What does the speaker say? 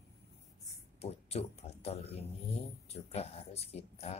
Pucuk botol ini juga harus kita